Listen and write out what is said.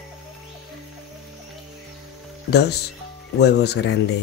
2 huevos grandes.